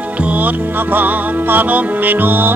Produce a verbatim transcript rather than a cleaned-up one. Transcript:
Torna papà, non me.